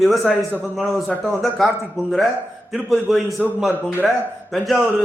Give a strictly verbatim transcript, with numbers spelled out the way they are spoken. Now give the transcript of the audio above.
விவசாயி சம்பந்தமான ஒரு சட்டம் வந்தால் கார்த்திக் பொங்குற, திருப்பதி கோயில் சிவகுமார் பொங்குற, தஞ்சாவூர்.